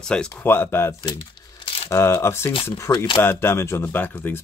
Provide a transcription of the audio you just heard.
I'd say it's quite a bad thing. I've seen some pretty bad damage on the back of these.